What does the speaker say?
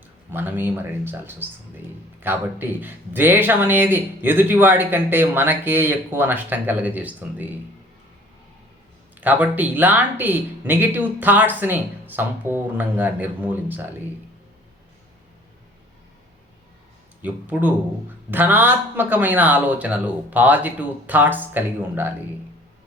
మనమే మరణించాల్సి వస్తుంది. కాబట్టి ద్వేషం అనేది ఎదుటివాడి కంటే మనకే ఎక్కువ నష్టం కలగజేస్తుంది. కాబట్టి ఇలాంటి నెగిటివ్ థాట్స్ని సంపూర్ణంగా నిర్మూలించాలి. ఎప్పుడూ ధనాత్మకమైన ఆలోచనలు, పాజిటివ్ థాట్స్ కలిగి ఉండాలి.